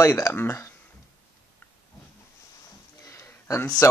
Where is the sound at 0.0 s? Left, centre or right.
Left.